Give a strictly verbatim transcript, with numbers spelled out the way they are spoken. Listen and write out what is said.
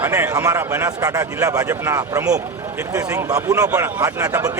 અને અમારા બનાસકાંઠા જિલ્લા ભાજપના પ્રમુખ કીર્તિસિંહ બાપુનો પણ આજના તબક્કે.